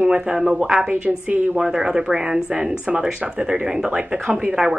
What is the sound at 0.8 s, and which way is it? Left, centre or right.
A woman's voice, right.